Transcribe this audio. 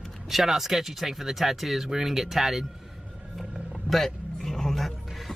Shout out Sketchy Tank for the tattoos. We're gonna get tatted. But, hold that.